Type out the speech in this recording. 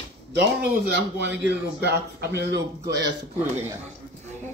Don't lose it. I'm going to get a little box, I mean a little glass to put it in.